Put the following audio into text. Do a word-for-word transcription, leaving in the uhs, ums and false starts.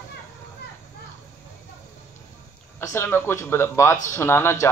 असल में कुछ बात सुनाना चाह।